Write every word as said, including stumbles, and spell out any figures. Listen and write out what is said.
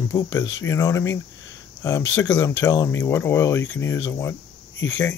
Poop is. You know what I mean? I'm sick of them telling me what oil you can use and what you can't.